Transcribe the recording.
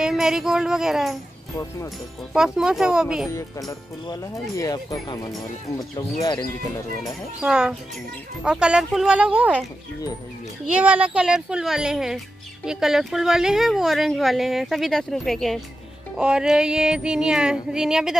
Marigold वगैरह है, Cosmos है, कॉस्मोस है वो भी। ये कलरफुल वाला है, ये आपका कॉमन वाला, मतलब वो ऑरेंज कलर वाला है। हाँ, और कलरफुल वाला वो है, ये है, ये वाला कलरफुल वाले हैं, ये कलरफुल वाले हैं, वो ऑरेंज वाले हैं, सभी 10 रुपए के हैं। और ये जीनिया है, जीनिया भी।